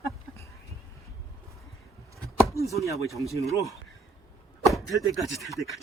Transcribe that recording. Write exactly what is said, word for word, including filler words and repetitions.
은손이 아버의 정신으로 될 때까지 될 때까지.